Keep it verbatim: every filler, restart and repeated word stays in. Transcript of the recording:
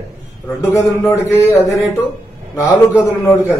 రెండు గదులున్నోడికి అదే రేటు, నాలుగు గదులున్నోడికి.